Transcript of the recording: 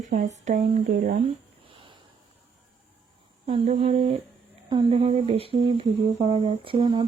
First time গেলাম। অন্ধকারে অন্ধকারে বেশি ভিডিও করা যাচ্ছিল না।